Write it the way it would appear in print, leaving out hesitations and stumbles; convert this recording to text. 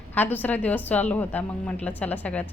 हा दुसरा दिवस चालू होता. मग म्हटलं चला सगळ्यात.